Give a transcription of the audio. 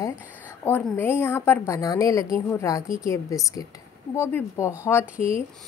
और मैं यहाँ पर बनाने लगी हूँ रागी के बिस्किट, वो भी बहुत ही।